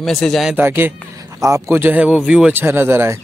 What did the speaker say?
में से जाएं ताकि आपको जो है वो व्यू अच्छा नज़र आए।